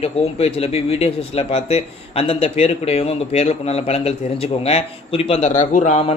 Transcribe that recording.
Home பேஜில் போய் வீடியோஸில் பார்த்து அந்தந்த பேருக்குடையவங்க உங்கள் பேர்களுக்கு உண்டான பலன்கள் தெரிஞ்சுக்கோங்க. குறிப்பாக அந்த ரகுராமன்.